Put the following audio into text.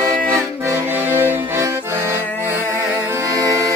Standing, standing.